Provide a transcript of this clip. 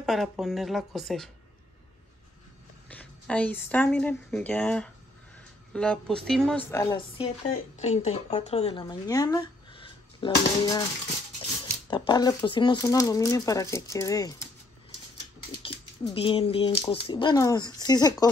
Para ponerla a cocer. Ahí está, miren, ya la pusimos a las 7:34 de la mañana. La voy a tapar, le pusimos un aluminio para que quede bien, bien cocida. Bueno, sí se